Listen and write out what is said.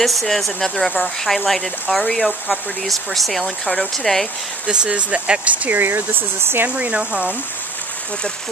This is another of our highlighted REO properties for sale in Coto today. This is the exterior. This is a San Marino home with a